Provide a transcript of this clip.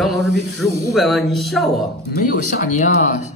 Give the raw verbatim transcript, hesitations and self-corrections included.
张老纸币值五百万，你吓我？没有吓你啊。